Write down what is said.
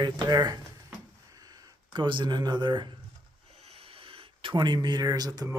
Right there goes in another 20 meters at the